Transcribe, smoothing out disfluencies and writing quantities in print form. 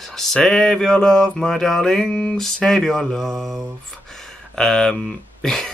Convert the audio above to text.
Save your love, my darling, save your love.